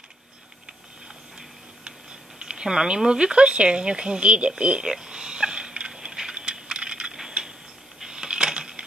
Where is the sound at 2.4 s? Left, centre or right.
Centre.